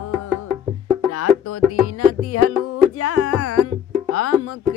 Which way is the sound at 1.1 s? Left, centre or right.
Left.